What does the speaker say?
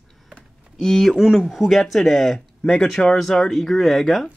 Y un juguete de Mega Charizard Y.